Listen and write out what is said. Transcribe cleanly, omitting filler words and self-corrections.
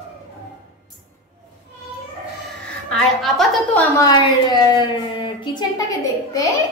আর আপাতত আমার কিচেনটাকে দেখতে।